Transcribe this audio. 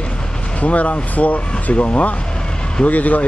부메랑 투어 지금 여기 지금.